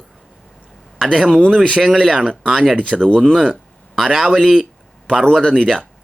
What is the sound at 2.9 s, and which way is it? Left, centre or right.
Speech, centre.